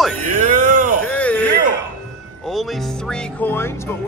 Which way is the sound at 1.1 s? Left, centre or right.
Centre.